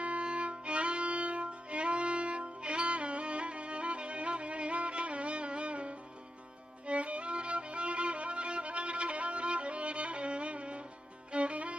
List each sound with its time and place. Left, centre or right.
0.0 s music: right
6.8 s violin: right
11.3 s music: right